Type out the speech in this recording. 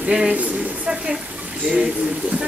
です酒。